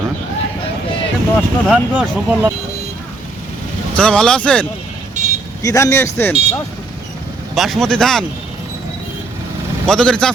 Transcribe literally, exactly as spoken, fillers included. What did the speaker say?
নষ্ট ধান গো সুফল। চাচা ভালো আছেন? কি ধান নিয়ে এসছেন? বাসমতি ধান। কত করে?